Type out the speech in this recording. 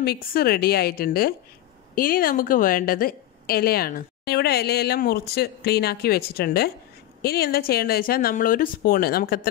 Mix ready ആയിട്ടുണ്ട്. ഇനി നമുക്ക് വേണ്ടത് ഇലയാണ്. ഇവിടെ ഇലയെല്ലാം മുറിച്ച് ക്ലീനാക്കി വെച്ചിട്ടുണ്ട്. ഇനി എന്താ ചെയ്യേണ്ടത് വെച്ചാൽ നമ്മളൊരു സ്പൂണ്, നമുക്ക് എത്ര